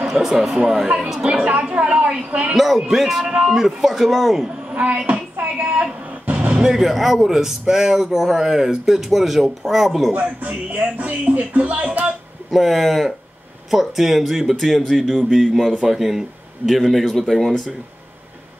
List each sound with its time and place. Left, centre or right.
0.1 s a man's voice: centre
1.2 s a woman's voice: right
2.5 s speech: centre
3.3 s a woman's voice: right
3.5 s speech: centre
4.7 s music: right
6.7 s a man's voice: centre
10.1 s a woman's voice: right
12.4 s speech: centre
16.8 s speech: centre